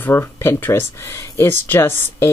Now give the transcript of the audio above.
Over Pinterest. It's just a